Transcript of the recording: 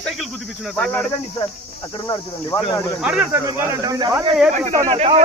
Cycle గుద్దిపించినారు. వాళ్ళని అడగండి sir, అక్కడ ఉన్నారు చూడండి, వాళ్ళని అడగండి. అడగండి సార్ మీరు కావాలంటే. వాళ్ళే ఏపిస్తున్నారు.